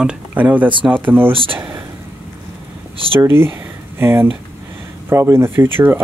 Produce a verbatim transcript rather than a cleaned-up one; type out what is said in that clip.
I know that's not the most sturdy, and probably in the future.